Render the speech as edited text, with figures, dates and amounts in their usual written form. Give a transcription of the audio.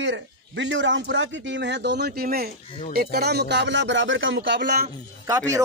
बिल्लू रामपुरा की टीम है। दोनों ही टीमें एक कड़ा मुकाबला, बराबर का मुकाबला, काफी।